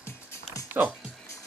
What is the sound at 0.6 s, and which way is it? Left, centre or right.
Music, right.